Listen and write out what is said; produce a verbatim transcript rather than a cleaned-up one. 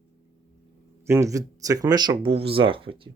Він від цих мишок був в захваті.